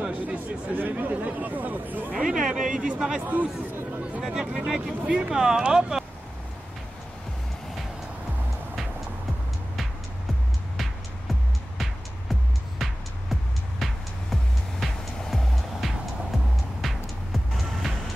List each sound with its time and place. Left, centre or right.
0.1 s speech: right
2.1 s speech: centre
3.2 s speech: right
4.2 s speech: centre
11.8 s music: centre